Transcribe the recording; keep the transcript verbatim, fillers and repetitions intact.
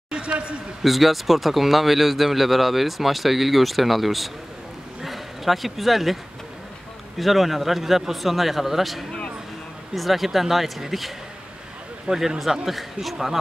Rüzgar Spor takımından Veli Özdemir'le beraberiz. Maçla ilgili görüşlerini alıyoruz. Rakip güzeldi. Güzel oynadılar. Güzel pozisyonlar yakaladılar. Biz rakipten daha etkiliydik. Gollerimizi attık. üç puanı.